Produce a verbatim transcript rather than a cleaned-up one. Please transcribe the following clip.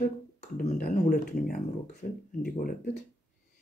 ቅድም እንዳልነው ሁለቱንም የአእምሮ ክፍል እንዲጎለብት።